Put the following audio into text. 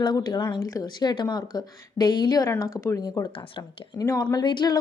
കുട്ടികളാണെങ്കിൽ തീർച്ചയായിട്ടും അവർക്ക് ഡെയിലി ഒരെണ്ണമൊക്കെ പുഴുങ്ങി കൊടുക്കാൻ ശ്രമിക്കുക. ഇനി നോർമൽ വെയിറ്റിലുള്ള